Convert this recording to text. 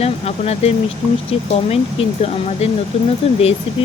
আপনাদের মিষ্টি মিষ্টি কমেন্ট কিন্তু আমাদের নতুন নতুন রেসিপি।